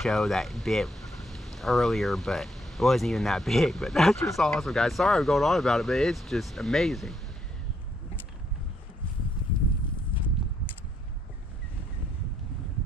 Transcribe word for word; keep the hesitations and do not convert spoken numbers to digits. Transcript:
Show that bit earlier, but it wasn't even that big. But that's just awesome, guys. Sorry I'm going on about it, but it's just amazing.